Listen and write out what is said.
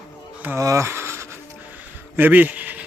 Maybe.